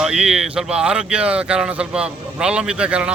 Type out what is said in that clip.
ಈ ಸ್ವಲ್ಪ ಆರೋಗ್ಯ ಕಾರಣ, ಸ್ವಲ್ಪ ಪ್ರಾಬ್ಲಮ್ ಇದ್ದ ಕಾರಣ.